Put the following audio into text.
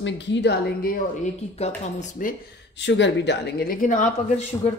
में घी डालेंगे और एक ही कप हम उसमें शुगर भी डालेंगे। लेकिन आप अगर शुगर